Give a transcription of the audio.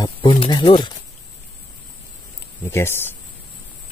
Babon nah, lur. Ini, guys.